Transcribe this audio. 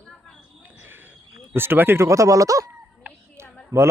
দুষ্টু পাখি, একটু কথা বলো তো, বলো।